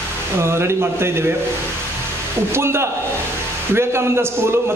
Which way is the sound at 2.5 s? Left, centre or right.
Right.